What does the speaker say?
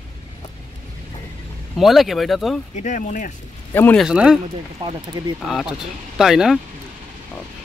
ময়লা কে ভাই? এটা তো এটা এমনই আসে, এমনই আসে না? পাউডার থাকে দিয়ে। আচ্ছা আচ্ছা, তাই না?